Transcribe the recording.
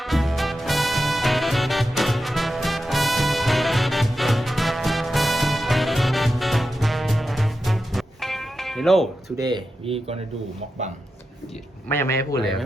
Hello, today we gonna do mukbang. ไม่ยังไม่ให้พูดเลย